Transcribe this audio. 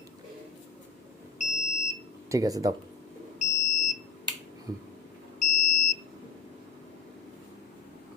ঠিক আছে, দাও।